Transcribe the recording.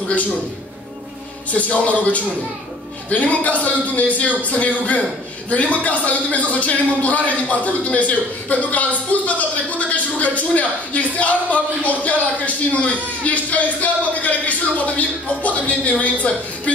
Rugăciune. Se iau la rugăciune. Venim în casa lui Dumnezeu să ne rugăm. Venim în casa lui Dumnezeu să cerem îndurare din partea lui Dumnezeu. Pentru că am spus data trecută că și rugăciunea este arma primordială a creștinului. Este arma pe care creștinul poate veni în biruință.